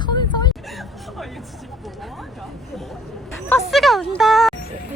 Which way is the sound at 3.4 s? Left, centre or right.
Centre.